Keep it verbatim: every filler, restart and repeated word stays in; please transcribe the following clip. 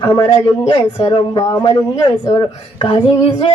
Amaralingeswaram, Ramalingeswaram, Kashi Vishwa.